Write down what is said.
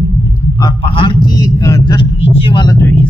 और पहाड़ की जस्ट नीचे वाला जो हिस्सा।